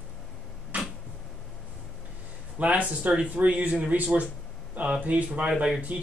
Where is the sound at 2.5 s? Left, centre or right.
Right.